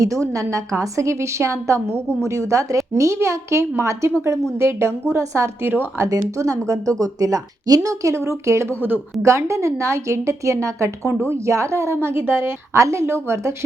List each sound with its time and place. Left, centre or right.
0.0 s a woman's voice: right
5.6 s speech: right
6.1 s a woman's voice: right
7.9 s a woman's voice: right
11.9 s a woman's voice: right
12.7 s a woman's voice: right